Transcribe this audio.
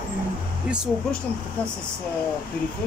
И се обръщам така с периферията.